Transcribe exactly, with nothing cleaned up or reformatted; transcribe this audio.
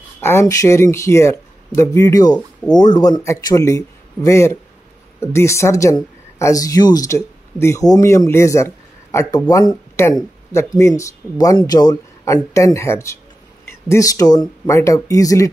I am sharing here the video, old one actually, where the surgeon has used the Holmium laser at one ten, that means one joule and ten hertz. This stone might have easily